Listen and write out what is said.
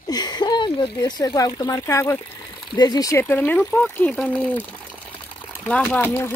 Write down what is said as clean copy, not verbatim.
Ai, meu Deus, chegou água. Tomara que a água deixe encher pelo menos um pouquinho pra mim lavar a minha roupa.